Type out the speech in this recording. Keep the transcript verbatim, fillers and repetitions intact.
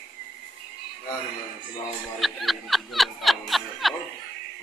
ما سلام عليكم.